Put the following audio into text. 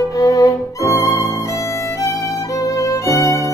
(no speech)